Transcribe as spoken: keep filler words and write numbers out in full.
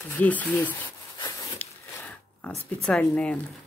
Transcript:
Здесь есть специальные